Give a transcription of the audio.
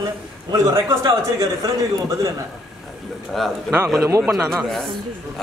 உங்களுக்கு ஒரு ரெக்வஸ்டா வச்சிருக்காரு சிரஞ்சீவிக்கு உங்க பதில் என்ன? நான் கொஞ்சம் மூவ் பண்ணானா?